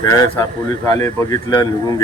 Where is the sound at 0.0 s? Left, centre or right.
Centre.